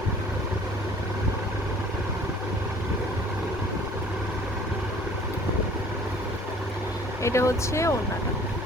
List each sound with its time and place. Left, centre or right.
7.2 s speech: left